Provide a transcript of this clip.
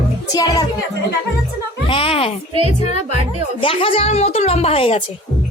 চেয়ারে। হ্যাঁ, দেখা যাওয়ার মতো লম্বা হয়ে গেছে।